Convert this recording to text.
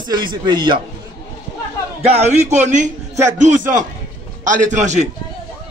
Gangsterize peyi a. Garry Conille fè 12 ans aletranje.